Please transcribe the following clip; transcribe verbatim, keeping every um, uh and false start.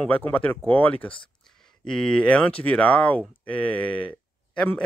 Vai combater cólicas, e é antiviral, é, é,